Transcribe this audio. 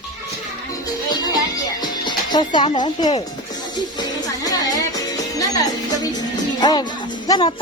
Tau xa ntawm leej twg? Zaj no.